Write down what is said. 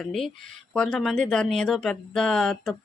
కొంతమంది దాన్ని ఏదో పెద్ద తప్పు.